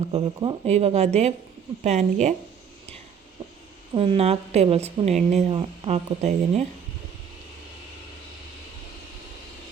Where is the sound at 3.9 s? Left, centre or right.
Right.